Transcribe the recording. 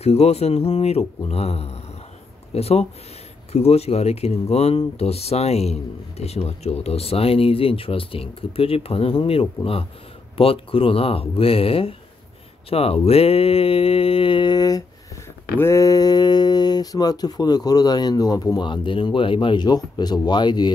그것은 흥미롭구나. 그래서 그것이 가리키는 건 the sign 대신 왔죠. The sign is interesting. 그 표지판은 흥미롭구나. But 그러나 왜? 자, 왜 스마트폰을 걸어 다니는 동안 보면 안 되는 거야 이 말이죠. 그래서 why 뒤에.